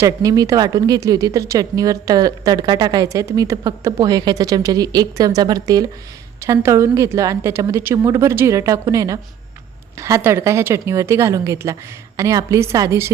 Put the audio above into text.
चटणी मी इथं वाटून घेतली होती, तर चटणीवर तडका टाकायचा आहे. तर मी इथं फक्त पोहे खायचा चमच्यानी एक चमचाभर तेल छान तळून घेतलं आणि त्याच्यामध्ये चिमूटभर जिरं टाकून आहे ना हा तडका ह्या चटणीवरती घालून घेतला आणि आपली साधी.